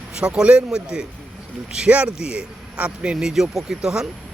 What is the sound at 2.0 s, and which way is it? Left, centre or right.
Speech, centre.